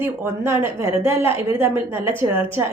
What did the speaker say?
ഒന്നാണ്, വെറുതെ അല്ല ഇവർ തമ്മിൽ നല്ല ചേർച്ച.